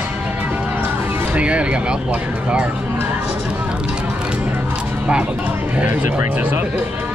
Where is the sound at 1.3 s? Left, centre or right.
Right.